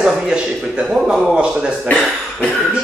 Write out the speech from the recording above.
a hülyeség, hogy te honnan olvastad ezt meg, hogy mi.